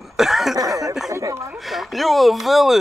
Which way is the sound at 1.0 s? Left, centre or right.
Right.